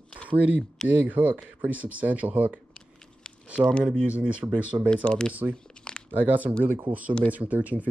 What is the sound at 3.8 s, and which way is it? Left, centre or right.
Speech, right.